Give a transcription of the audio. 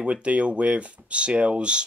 Would deal with Ciel's